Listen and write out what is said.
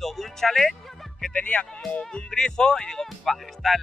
Un chalet que tenía como un grifo y digo, pues va, esta es